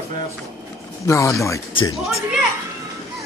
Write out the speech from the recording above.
No, I didn't. What did you get?